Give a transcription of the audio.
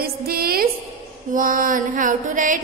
Is this? 1. How to write?